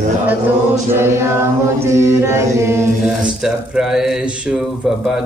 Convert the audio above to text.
Tato Jayamudiraye. Nasta Prayeshu.